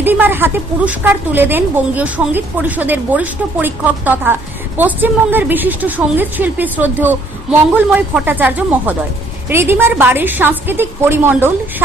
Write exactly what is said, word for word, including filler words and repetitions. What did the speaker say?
রিদিমার হাতে পুরস্কার তুলে দেন বঙ্গীয় সঙ্গীত পরিষদের বরিষ্ঠ পরীক্ষক তথা পশ্চিমবঙ্গের বিশিষ্ট সঙ্গীত শিল্পী শ্রদ্ধেয় মঙ্গলময় ভট্টাচার্য মহোদয়। রিদিমার বাড়ির সাংস্কৃতিক পরিমণ্ডল।